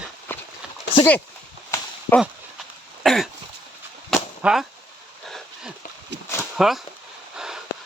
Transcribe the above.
Sige. Oh. Ha? Ha?